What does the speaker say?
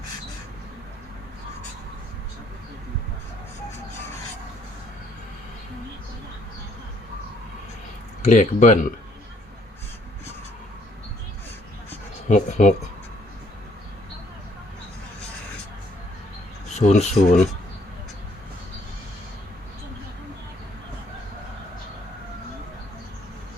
เลขเบิ้ล 66 00